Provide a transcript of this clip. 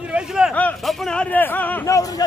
வயசுல பப்பன் ஆடுது. என்ன?